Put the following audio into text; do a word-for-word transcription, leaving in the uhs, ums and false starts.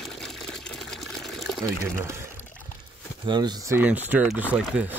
That'll be good enough. So I'm just gonna sit here and stir it just like this.